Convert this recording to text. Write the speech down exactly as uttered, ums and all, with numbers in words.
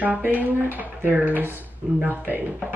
Shopping, there's nothing.